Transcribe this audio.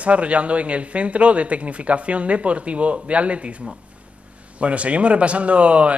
Desarrollando en el Centro de Tecnificación Deportivo de Atletismo. Bueno, seguimos repasando.